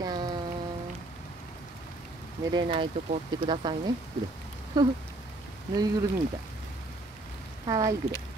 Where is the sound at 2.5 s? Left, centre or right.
Right.